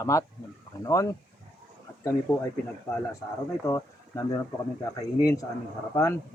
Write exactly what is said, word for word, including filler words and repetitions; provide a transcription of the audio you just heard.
Salamat ng Panginoon. At kami po ay pinagpala sa araw na ito na meron po kami kakainin sa aming harapan.